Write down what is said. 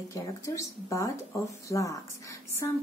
Characters but of flags. Some